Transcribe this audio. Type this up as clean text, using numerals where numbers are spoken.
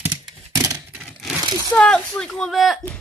He sucks like Corvette.